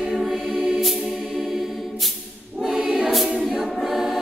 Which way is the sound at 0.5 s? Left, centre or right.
Centre.